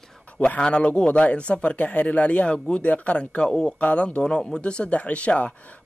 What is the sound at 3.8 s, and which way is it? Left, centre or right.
Speech, left.